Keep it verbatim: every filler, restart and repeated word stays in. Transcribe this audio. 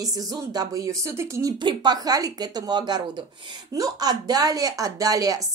Сезон, дабы ее все-таки не припахали к этому огороду. Ну, а далее, а далее.